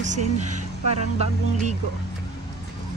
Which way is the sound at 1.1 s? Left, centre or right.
Right.